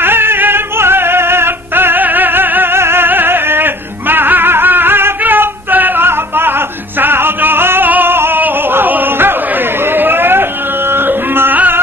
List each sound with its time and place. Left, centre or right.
0.0 s music: right
9.8 s chatter: right
10.9 s music: right